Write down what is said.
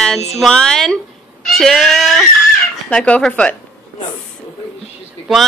Hands. 1, 2, let go of her foot. 1.